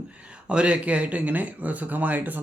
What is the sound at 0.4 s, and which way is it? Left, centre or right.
Speech, centre.